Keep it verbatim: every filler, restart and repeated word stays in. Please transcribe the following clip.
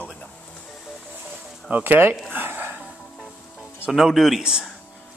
Building them. Okay, so no duties.